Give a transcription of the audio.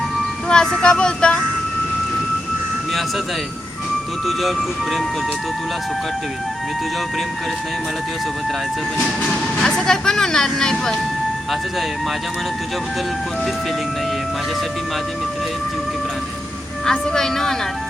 तू असं का बोलता? मी असंच आहे. तो तुझ्यावर खूप प्रेम करतो, तो तुला सुखात ठेवेल. मी तुझ्यावर प्रेम करत नाही, मला तुझ्यासोबत राहायचं पण नाही. असं काही पण होणार नाही पण. असंच आहे, माझ्या मनात तुझ्याबद्दल कोणतीच फिलिंग नाही आहे. माझ्यासाठी माझे मित्र हेच जीव की प्राण आहे. असं काही नाही होणार.